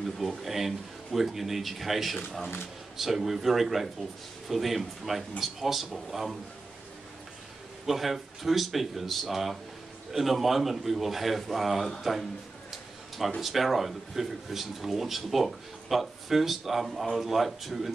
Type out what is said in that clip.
The book and working in education. So we're very grateful for them for making this possible. We'll have two speakers. In a moment we will have Dame Margaret Sparrow, the perfect person to launch the book. But first I would like to